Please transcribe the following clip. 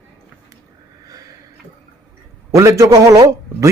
উল্লেখযোগ্য হল,